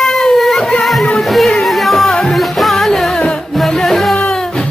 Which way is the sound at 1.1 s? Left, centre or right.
Centre.